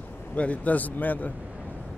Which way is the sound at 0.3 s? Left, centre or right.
Left.